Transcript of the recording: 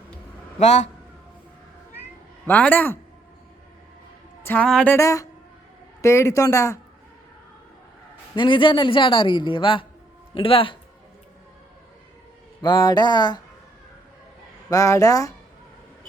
വാ വാടാ, ചാടടാ, പേടിത്തോണ്ടാ. നിനക്ക് ജനൽ ചാടാറിയില്ലേ? വാ, ഇങ്ങട് വാ, വാടാ വാടാ.